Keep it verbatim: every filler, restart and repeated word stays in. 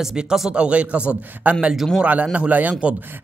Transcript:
بقصد أو غير قصد. أما الجمهور على أنه لا ينقض.